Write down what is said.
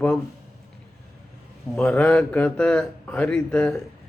மரகத அரித.